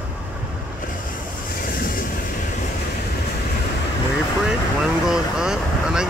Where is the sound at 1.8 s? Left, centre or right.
Left.